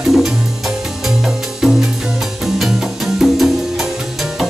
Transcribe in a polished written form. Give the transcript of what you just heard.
(no speech)